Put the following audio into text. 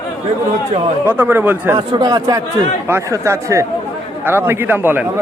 বেগুন হচ্ছে হয়। কত করে বলছেন? 500 টাকা চাচ্ছে। 500 চাচ্ছে। আর আপনি কি দাম বলেন?